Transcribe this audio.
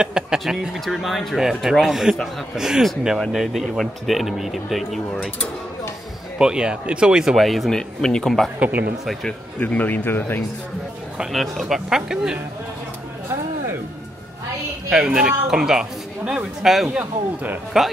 Do you need me to remind you of the dramas that happened? No, I know that you wanted it in a medium, don't you worry. But yeah, it's always the way, isn't it? When you come back a couple of months later, there's millions of other things. Quite a nice little backpack, isn't it? Oh. Oh, and then it comes off. No, it's an ear holder. Got